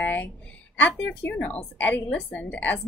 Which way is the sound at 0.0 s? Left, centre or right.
Left.